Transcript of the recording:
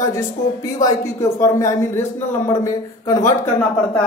है जिसको PYQ के फॉर्म में, I mean rational number में कन्वर्ट करना पड़ता है।